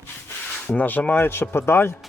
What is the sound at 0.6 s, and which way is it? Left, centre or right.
Speech, left.